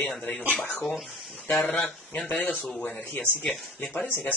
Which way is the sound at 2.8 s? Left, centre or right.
Left.